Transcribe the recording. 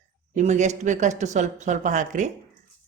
ನಿಮಗೆ ಎಷ್ಟು ಬೇಕೋ ಅಷ್ಟು ಸ್ವಲ್ಪ ಸ್ವಲ್ಪ ಹಾಕಿರಿ.